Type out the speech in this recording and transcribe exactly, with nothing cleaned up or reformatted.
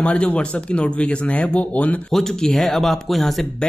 हमारी जो व्हाट्सएप की नोटिफिकेशन है वो ऑन हो चुकी है। अब आपको यहाँ से बैक।